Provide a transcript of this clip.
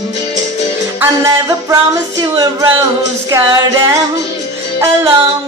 I never promised you a rose garden along.